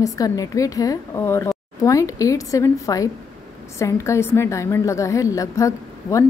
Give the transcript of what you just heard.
इसका net wait है और 0.875 सेंट का इसमें डायमंड लगा है। लगभग 1